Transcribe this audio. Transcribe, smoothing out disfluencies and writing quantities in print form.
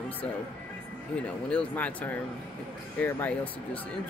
So, you know, when it was my turn, everybody else would just enjoy.